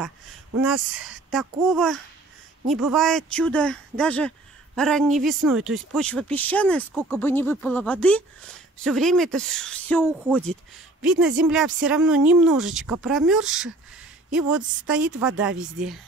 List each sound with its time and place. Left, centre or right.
0.7 s speech: right
1.3 s speech: centre
14.9 s speech: centre